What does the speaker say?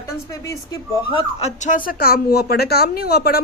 Buttons पे भी इसके बहुत अच्छा सा काम हुआ पड़ा, काम नहीं हुआ पड़ा।